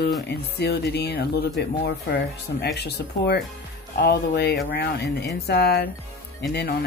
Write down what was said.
And sealed it in a little bit more for some extra support all the way around in the inside. And then on the